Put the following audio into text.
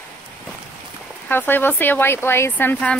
Hopefully we'll see a white blaze sometime